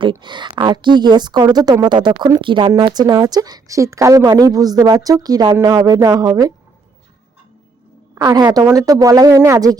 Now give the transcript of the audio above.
আর কি গেস করো তো তোমরা ততক্ষণ কি রান্না হচ্ছে না হচ্ছে। শীতকাল মানেই বুঝতে পারছো কি রান্না হবে না হবে। আর হ্যাঁ, তোমাদের তো বলাই হয়নি আজকে।